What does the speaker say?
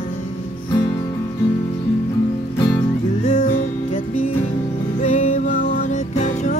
You look at me, babe, I wanna catch your